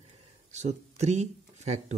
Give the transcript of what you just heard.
So 3 factorial.